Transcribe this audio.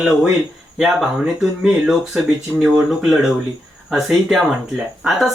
होईल या भावनेतून मी लोकसभेची निवडणूक लढवली, असंही त्या म्हटल्या. आता.